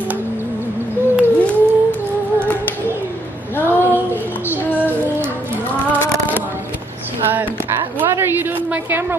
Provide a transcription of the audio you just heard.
What are you doing to my camera?